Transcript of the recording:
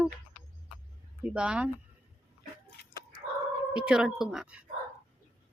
Diba? Picturean ko nga.